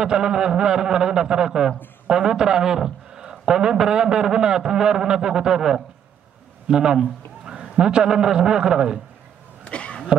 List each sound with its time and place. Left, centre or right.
0.0 s a man's voice: centre
9.7 s cough: left